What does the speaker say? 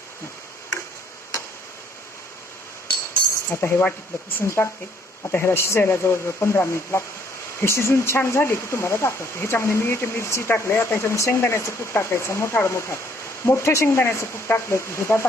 आता हे वाटीतलं पुसून टाकते. आता ह्याला शिजायला जवळजवळ 15 मिनिट लागते. हे शिजून छान झाले की तुम्हाला दाखवते. ह्याच्यामध्ये मीठ, मिरची टाकले. आता ह्याच्यामध्ये शेंगदाण्याचं कूट टाकायचं. मोठं शेंगदाण्याचं कूट टाकलं की हे दाता.